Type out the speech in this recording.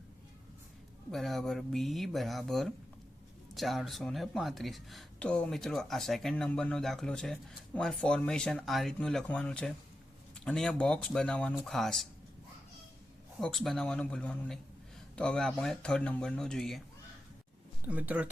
બરાબર બી બરાબર 435. તો મિત્રો, આ સેકન્ડ નંબરનો દાખલો છે. તમારે ફોર્મેશન આ રીતનું લખવાનું છે અને અહીંયા બોક્સ બનાવવાનું, ખાસ બોક્સ બનાવવાનું ભૂલવાનું નહીં. તો હવે આપણે થર્ડ નંબરનો જોઈએ. તો મિત્રો.